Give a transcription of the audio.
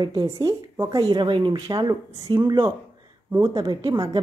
పెట్టేసి ఒక 20 నిమిషాలు సిమ్లో మూత పెట్టి మగ్గ.